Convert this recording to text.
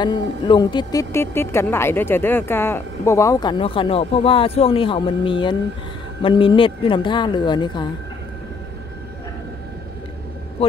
ลงติดๆ ติดๆ กันหลายเด้อจ้ะเด้อ ก็บ่เว้ากันเนาะค่ะเนาะ เพราะว่าช่วงนี้เฮามันมีเน็ตอยู่นำท่าเรือนี่ค่ะ พอ